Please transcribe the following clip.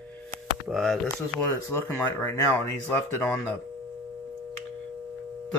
But this is what it's looking like right now, and he's left it on the